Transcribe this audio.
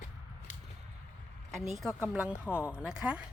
อันนี้ก็กำลังห่อนะคะ